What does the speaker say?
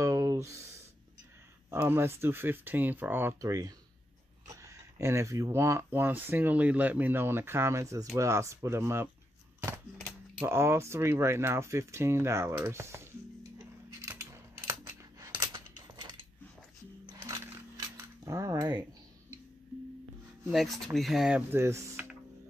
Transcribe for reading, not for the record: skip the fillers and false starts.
Those, let's do 15 for all three. And if you want one singly, let me know in the comments as well. I'll split them up. For all three right now, $15. All right. Next, we have this.